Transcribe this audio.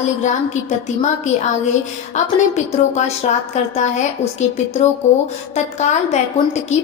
शालिग्राम की प्रतिमा के आगे अपने पितरों का श्राद्ध करता है, उसके पितरों को तत्काल वैकुंठ की